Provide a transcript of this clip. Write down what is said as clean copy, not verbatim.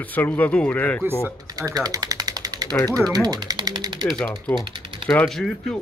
Il salutatore, ecco. Questa, eccola qua. Ecco pure rumore. Esatto. Se la giri di più.